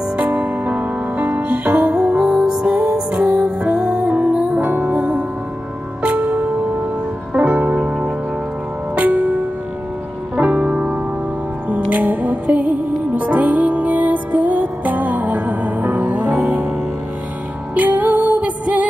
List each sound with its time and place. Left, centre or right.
0.2 s music: right
17.7 s music: right